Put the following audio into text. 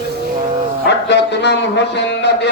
হযরত ইমাম হোসেন।